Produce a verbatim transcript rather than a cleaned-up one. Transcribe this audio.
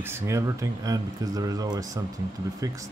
Fixing everything, and because there is always something to be fixed.